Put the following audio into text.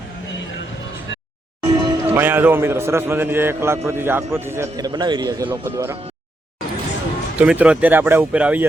અહીંયા જો મિત્રો, સરસ મજાની જે કલાકૃતિ, જે આકૃતિ છે, અત્યારે બનાવી રહ્યા છે લોકો દ્વારા. તો મિત્રો, અત્યારે આપણે ઉપર આવી ગયા.